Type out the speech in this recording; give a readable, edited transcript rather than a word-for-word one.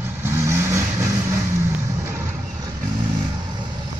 (no speech)